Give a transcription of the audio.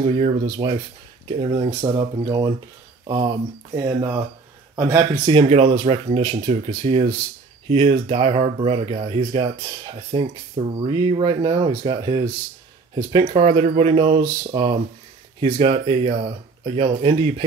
Year with his wife, getting everything set up and going. And I'm happy to see him get all this recognition too, because he is diehard Beretta guy. He's got, I think, 3 right now. He's got his pink car that everybody knows. He's got a yellow Indy.